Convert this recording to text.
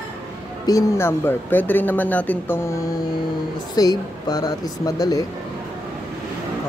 PIN number. Pwede rin naman natin tong save para at least madali.